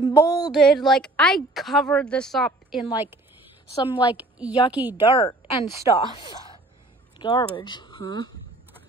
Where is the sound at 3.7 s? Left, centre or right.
Centre.